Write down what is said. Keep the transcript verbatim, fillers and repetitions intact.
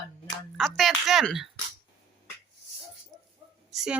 เอาเต้นเต้นเสียง